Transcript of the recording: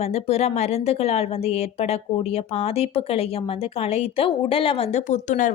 வந்து பிற மருந்துகளால் வந்து ஏற்படக்கூடிய பாதிப்புகளையும் வந்து களைத்து உடலை வந்து புத்துணர்வு.